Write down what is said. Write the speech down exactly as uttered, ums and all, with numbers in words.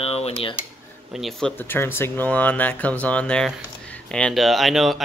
When you when you flip the turn signal on, that comes on there. And uh, I know.